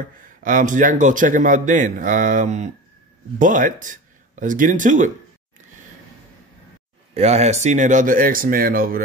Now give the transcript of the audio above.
So y'all can go check him out then. But let's get into it. Y'all have seen that other X-Man over there.